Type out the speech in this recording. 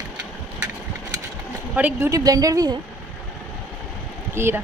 और एक beauty blender भी है। ये रहा।